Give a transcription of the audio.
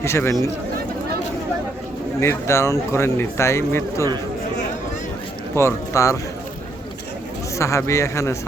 হিসেবে নির্ধারণ করেননি। তাই মৃত্যুর পর তার সাহাবী এখানে।